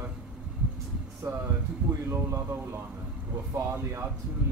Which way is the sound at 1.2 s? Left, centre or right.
Right.